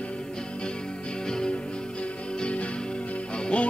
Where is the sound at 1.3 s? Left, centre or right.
Centre.